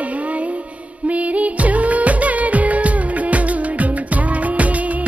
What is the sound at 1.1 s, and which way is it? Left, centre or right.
Music, right.